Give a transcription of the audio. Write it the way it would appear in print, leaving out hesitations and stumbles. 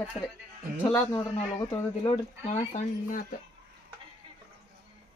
ಚಲೋ ಆತ್ ನೋಡ್ರಿ, ನಾವು ಲಗು ತೊಳೆದಿಲ್ಲ ನೋಡ್ರಿ, ನೊಣ ಸಣ್ಣ ಆತ.